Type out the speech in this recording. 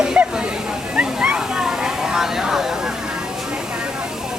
มาแล้ว